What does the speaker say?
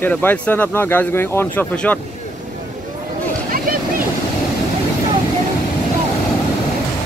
Yeah, the bite's turned up now, guys are going on shot for shot.